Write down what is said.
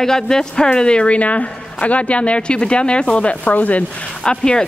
I got this part of the arena. I got down there too, but down there is a little bit frozen. Up here.